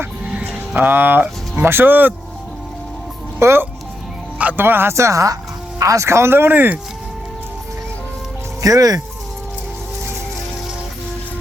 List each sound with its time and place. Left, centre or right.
0.3 s speech: right
3.3 s speech: right
4.9 s speech: right
8.6 s speech: right